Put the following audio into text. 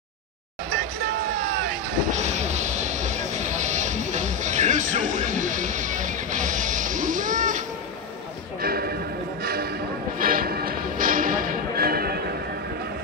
できない。継承へ。